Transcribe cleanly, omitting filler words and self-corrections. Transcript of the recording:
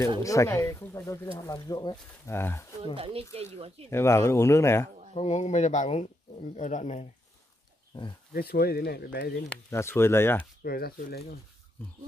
Sạch. Không sạch đâu, chứ họ làm ruộng ấy. À. Thế bà có uống nước này á? Không uống, bây giờ bà uống ở đoạn này. Cái suối ở dưới này, bé dưới này. Ra suối lấy à? Rồi ra suối lấy rồi.